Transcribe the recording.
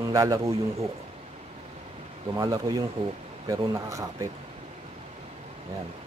Lalaro yung hook. Lumalaro yung hook pero nakakapit. Ayan.